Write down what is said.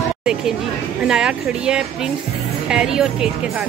देखें जी, अनाया खड़ी है प्रिंस हैरी और केट के साथ।